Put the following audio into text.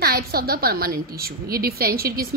Types of the permanent tissue, ये differentiate किस